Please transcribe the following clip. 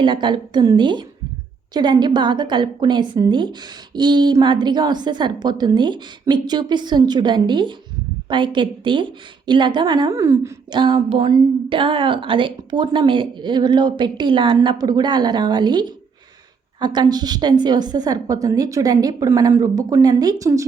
ఇలా కలుపుతుంది చూడండి, బాగా కలుపుకునేసింది. ఈ మాదిరిగా వస్తే సరిపోతుంది. మీకు చూపిస్తుంది చూడండి, పైకెత్తి ఇలాగా మనం బొండ అదే పూర్ణంలో పెట్టి ఇలా అన్నప్పుడు కూడా అలా రావాలి. ఆ కన్సిస్టెన్సీ వస్తే సరిపోతుంది. చూడండి, ఇప్పుడు మనం రుబ్బుకున్నది చిన్న.